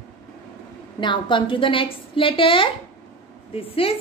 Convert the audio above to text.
Now come to the next letter. This is